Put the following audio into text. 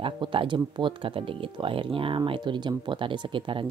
Aku tak jemput, kata dia gitu. Akhirnya Ma itu dijemput tadi sekitaran.